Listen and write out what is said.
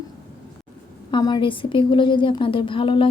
আমার রেসিপিগুলো যদি আপনাদের ভালো লাগে।